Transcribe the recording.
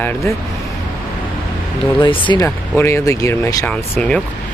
Dolayısıyla oraya da girme şansım yok.